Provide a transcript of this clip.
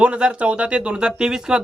2014 ते 2023 किंवा.